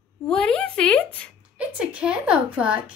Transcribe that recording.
What is it? It's a candle clock.